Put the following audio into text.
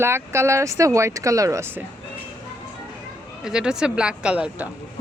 Black colour আছে, white কালারও আছে। এই যেটা হচ্ছে ব্ল্যাক কালারটা।